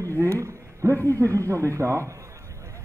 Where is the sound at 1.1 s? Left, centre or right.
Right.